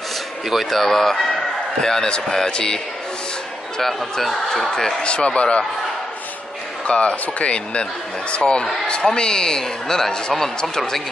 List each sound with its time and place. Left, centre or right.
0.7 s a man's voice: centre
3.8 s speech: centre
5.0 s speech: left
6.9 s a man's voice: left; by 10.2 s centre